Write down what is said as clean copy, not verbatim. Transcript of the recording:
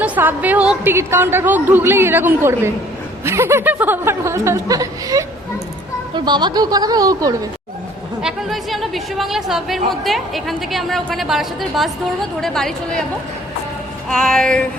Subway হোক, ticket counter হোক, ঢুকলেই এরকম করবে। বাবার মাথা, ওর বাবাকেও করাবে, ও করবে। এখন রয়েছি আমরা বিশ্ববাংলা সাবওয়ের মধ্যে। এখান থেকে আমরা ওখানে বারাসাতের বাস ধরবো, ধরে বাড়ি চলে যাবো। আর